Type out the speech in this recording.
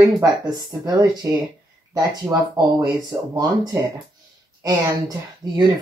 Bring back the stability that you have always wanted. And the universe.